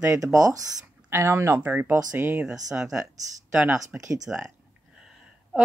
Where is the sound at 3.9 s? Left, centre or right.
Right.